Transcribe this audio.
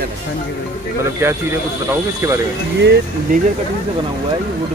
हाँ जी भाई। मतलब क्या चीज़ है, कुछ बताओगे इसके बारे में? ये लेजर कटिंग से बना हुआ है, ये वुड।